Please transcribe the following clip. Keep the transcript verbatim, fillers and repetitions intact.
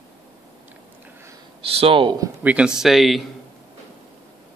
So we can say.